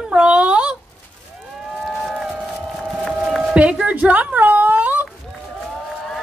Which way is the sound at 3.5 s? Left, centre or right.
Centre.